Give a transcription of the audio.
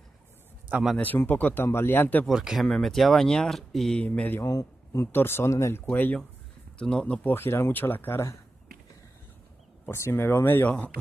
Amanecí un poco tambaleante porque me metí a bañar y me dio un torzón en el cuello. Entonces no puedo girar mucho la cara. Por si me veo medio